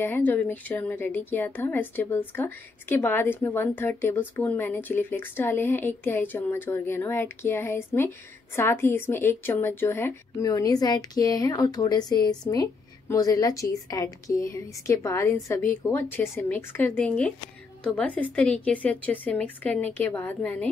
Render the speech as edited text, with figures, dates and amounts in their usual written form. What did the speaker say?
है जो भी मिक्सचर हमने रेडी किया था वेजिटेबल्स का। इसके बाद इसमें 1/3 टेबलस्पून मैंने चिली फ्लेक्स डाले हैं, 1/3 चम्मच ऑर्गेनो ऐड किया है इसमें। साथ ही इसमें 1 चम्मच जो है मेयोनीज ऐड किए हैं और थोड़े से इसमें mozzarella cheese add किए हैं। इसके बाद इन सभी को अच्छे से मिक्स कर देंगे। तो बस इस तरीके से अच्छे से मिक्स करने के बाद मैंने